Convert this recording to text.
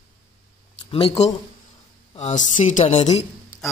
మీకు సీట్ అనేది.